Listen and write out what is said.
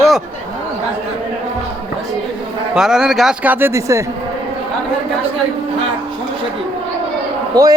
ও ফারহানের ঘাস কাজে দিছে। ও।